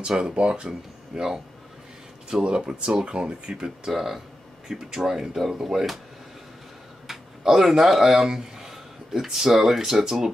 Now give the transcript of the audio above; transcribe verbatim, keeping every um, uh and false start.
Inside of the box and, you know, fill it up with silicone to keep it uh, keep it dry and out of the way. Other than that, I um, it's uh, like I said, it's a little